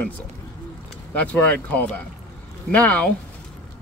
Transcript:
Pencil. That's where I'd call that. Now,